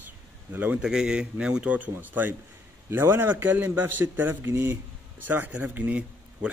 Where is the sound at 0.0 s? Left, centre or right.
Right.